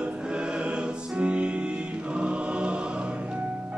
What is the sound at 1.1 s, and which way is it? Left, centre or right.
Music, right.